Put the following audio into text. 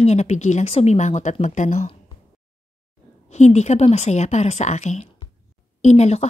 Niya napigilang sumimangot at magtanong. Hindi ka ba masaya para sa akin? Inalok.